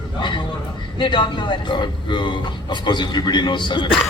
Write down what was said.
ನೀವು dog lover? Dog, of course, everybody knows.